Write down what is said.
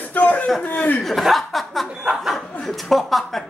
Started me! Twice.